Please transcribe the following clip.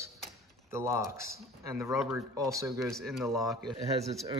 The locks, and the rubber also goes in the lock. It has its own.